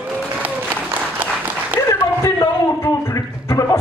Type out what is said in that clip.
Hivi kwa mtindo huu tu tumekosa.